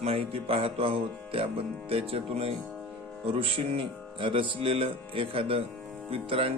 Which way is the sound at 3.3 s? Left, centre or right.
Right.